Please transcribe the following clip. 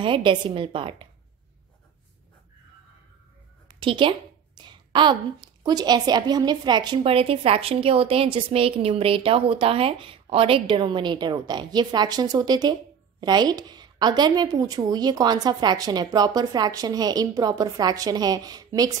है decimal part. ठीक है, अब कुछ ऐसे अभी हमने फ्रैक्शन पढ़े थे। फ्रैक्शन क्या होते हैं? जिसमें एक न्यूमरेटर होता है और एक डिनोमिनेटर होता है, ये फ्रैक्शंस होते थे, राइट। अगर मैं पूछूं ये कौन सा फ्रैक्शन है, प्रॉपर फ्रैक्शन है, इम्प्रॉपर फ्रैक्शन है, मिक्स।